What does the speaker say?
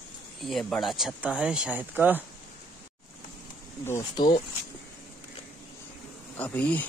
ये बड़ा छत्ता है शहद का। दोस्तों अभी।